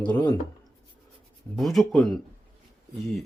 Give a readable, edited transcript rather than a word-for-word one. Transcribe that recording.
분들은 무조건 이